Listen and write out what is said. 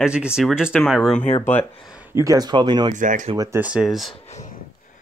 As you can see, we're just in my room here, but you guys probably know exactly what this is.